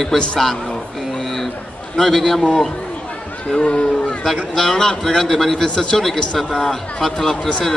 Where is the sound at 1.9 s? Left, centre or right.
Centre.